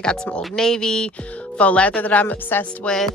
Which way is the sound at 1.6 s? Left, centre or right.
Left.